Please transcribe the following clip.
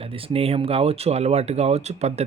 అది స్నేహం కావచ్చు, అలవాటు కావచ్చు, పద్ధతి.